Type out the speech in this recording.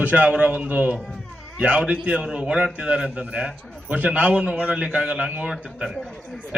ಬಹುಶಃ ಅವರ ಒಂದು ಯಾವ ರೀತಿ ಅವರು ಓಡಾಡ್ತಿದ್ದಾರೆ ಅಂತಂದ್ರೆ, ಬಹುಶಃ ನಾವು ಓಡಾಡ್ಲಿಕ್ಕೆ ಆಗಲ್ಲ, ಹಂಗ ಓಡಾಡ್ತಿರ್ತಾರೆ.